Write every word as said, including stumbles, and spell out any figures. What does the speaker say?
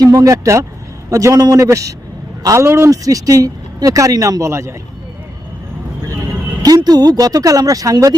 পশ্চিমবঙ্গে একটা জনমনে বেশ আলোড়ন সৃষ্টিকারী নাম বলা যায়। কিন্তু গতকাল আমরা সাংবাদিক।